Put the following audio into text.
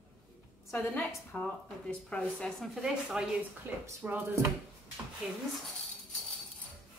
So the next part of this process, and for this I use clips rather than pins.